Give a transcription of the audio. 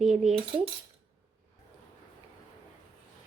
দিয়ে দিয়েছি।